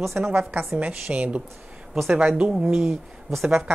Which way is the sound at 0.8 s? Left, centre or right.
Right.